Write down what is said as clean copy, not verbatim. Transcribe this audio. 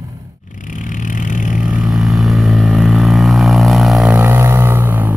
(no speech)